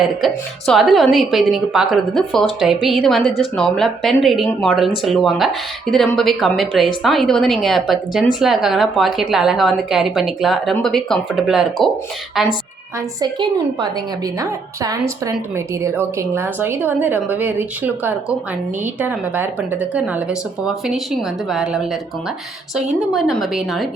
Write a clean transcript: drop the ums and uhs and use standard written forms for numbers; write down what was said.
இருக்குது. ஸோ அதில் வந்து இப்போ இது நீங்கள் பார்க்குறது வந்து ஃபர்ஸ்ட் டைப்பு. இது வந்து ஜஸ்ட் நார்மலாக பென் ரீடிங் மாடல்னு சொல்லுவாங்க. இது ரொம்பவே கம்மி ப்ரைஸ் தான். இது வந்து நீங்கள் இப்போ ஜென்ஸ்லாம் இருக்காங்கன்னா பாக்கெட்டில் அழகாக வந்து கேரி பண்ணிக்கலாம். ரொம்பவே கம்ஃபர்டபுளாக இருக்கும். And second one பார்த்தீங்க அப்படின்னா டிரான்ஸ்பரண்ட் மெட்டீரியல், ஓகேங்களா? ஸோ இது வந்து ரொம்பவே ரிச் லுக்காக இருக்கும். அண்ட் நீட்டாக நம்ம வேர் பண்ணுறதுக்கு நல்லாவே சூப்பராக ஃபினிஷிங் வந்து வேறு லெவலில் இருக்குங்க. ஸோ இந்த மாதிரி நம்ம வேணாலும்.